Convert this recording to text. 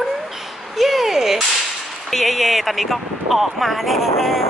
เย่ เย่เย่ตอนนี้ก็ออกมาแล้